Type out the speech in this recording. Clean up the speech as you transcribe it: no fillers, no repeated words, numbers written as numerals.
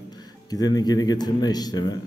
Gideni geri getirme işlemi.